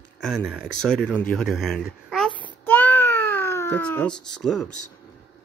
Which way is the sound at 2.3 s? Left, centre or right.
Centre.